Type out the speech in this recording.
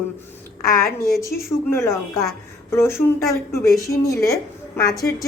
আর নিয়েছি শুকনো লঙ্কা। রসুনটা একটু বেশি নিলে মাছের যে